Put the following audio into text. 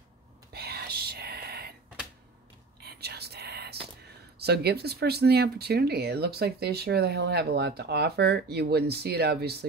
Passion and justice. So give this person the opportunity. It looks like they sure the hell have a lot to offer. You wouldn't see it, obviously,